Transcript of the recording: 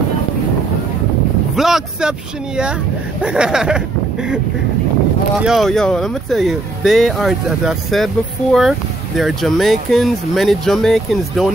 Vlogception, yeah. Yo, let me tell you, they are, as I said before, they are Jamaicans. Many Jamaicans don't